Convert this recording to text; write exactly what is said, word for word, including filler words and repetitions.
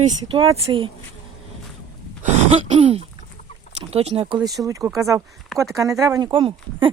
Ситуації. Точно, як колись Шелудько казав, котика не треба нікому.